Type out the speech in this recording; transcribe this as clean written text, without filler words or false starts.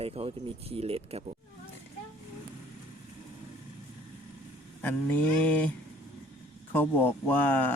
เขาจะมี keyless ครับผม อันนี้ เขาบอกว่า